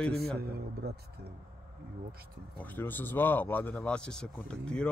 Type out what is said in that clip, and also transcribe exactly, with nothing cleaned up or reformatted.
Idem ja Se obratite i u opštini. Opštinu sam zvao, Vladana Vasića sam kontaktirao.